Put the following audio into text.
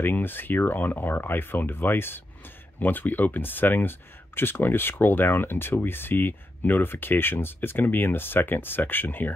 Settings here on our iPhone device. Once we open settings, we're just going to scroll down until we see notifications. It's going to be in the second section here.